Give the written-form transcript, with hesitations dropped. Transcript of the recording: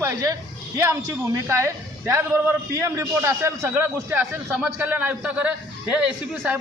पाहिजे, ही आमची भूमिका आहे. त्याचबरोबर PM report असेल, सगळ्या गोष्टी असेल, समाज कल्याण आयुक्ताकडे हे ACP साहेब.